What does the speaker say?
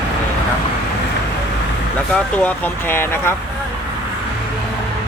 นี่นะครับ แล้วก็ตัวคอมแอร์นะครับ